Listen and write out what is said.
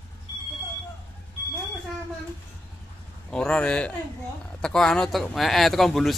Ora rek. Teko anu teko Bulu.